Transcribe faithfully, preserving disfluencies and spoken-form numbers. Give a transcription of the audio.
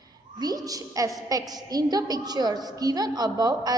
Which aspects in the pictures given above are